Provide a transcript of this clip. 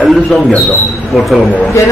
50 zam geldi ortalama olarak.